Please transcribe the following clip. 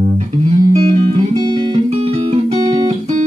(no speech)